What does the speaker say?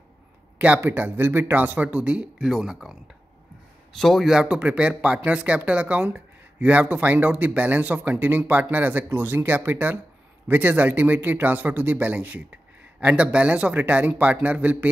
Capital will be transferred to the loan account. So you have to prepare partner's capital account. You have to find out the balance of continuing partner as a closing capital, which is ultimately transferred to the balance sheet. And the balance of retiring partner will pay.